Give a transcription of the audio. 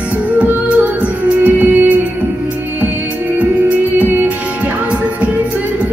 صوتي يعزف كيف.